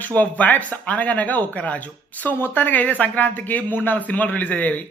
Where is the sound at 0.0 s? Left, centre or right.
Left.